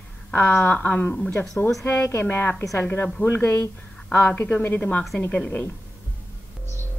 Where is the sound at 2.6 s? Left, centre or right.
Left.